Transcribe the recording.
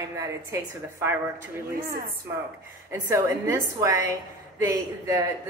That it takes for the firework to release its smoke. And so in this way, the